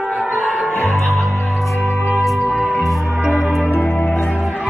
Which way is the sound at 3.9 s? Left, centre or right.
Left.